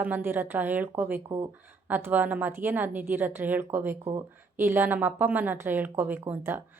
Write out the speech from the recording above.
ತಮ್ಮಂದಿರ ಹತ್ರ ಹೇಳ್ಕೋಬೇಕು, ಅಥವಾ ನಮ್ಮ ಅತ್ತಿಗೆ ನಾದಿನಿದಿರ ಹತ್ರ ಹೇಳ್ಕೋಬೇಕು, ಇಲ್ಲ ನಮ್ಮ ಅಪ್ಪ ಅಮ್ಮನ ಹತ್ರ ಹೇಳ್ಕೋಬೇಕು ಅಂತ.